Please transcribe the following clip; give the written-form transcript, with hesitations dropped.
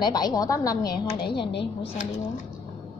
07 còn 85 ngàn thôi, để dành đi, mua sao đi uống.